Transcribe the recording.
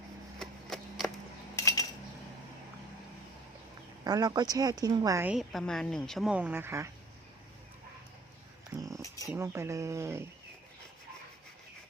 แล้วเราก็แช่ทิ้งไว้ประมาณ1 ชั่วโมงนะคะ ทิ้งลงไปเลย